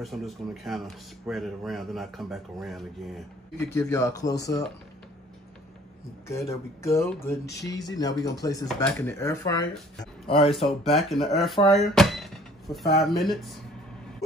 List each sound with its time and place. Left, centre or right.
0.0 s speech: centre
6.2 s speech: centre
10.5 s speech: centre